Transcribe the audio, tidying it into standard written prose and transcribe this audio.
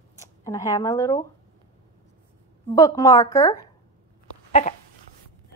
And I have my little bookmarker. Okay.